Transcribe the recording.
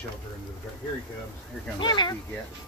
Shelter under the truck. Here he comes. Here comes that cat.